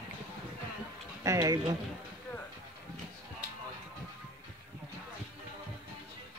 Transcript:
Hey, how you doing?